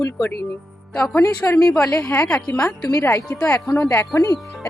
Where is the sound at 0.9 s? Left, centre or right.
Centre.